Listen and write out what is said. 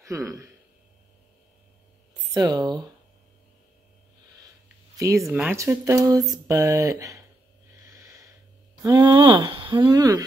So these match with those, but oh,